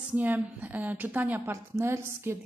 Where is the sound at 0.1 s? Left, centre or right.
Right.